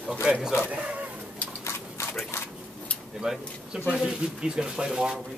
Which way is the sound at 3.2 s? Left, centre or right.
Centre.